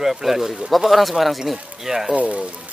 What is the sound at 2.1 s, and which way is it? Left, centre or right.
Speech, right.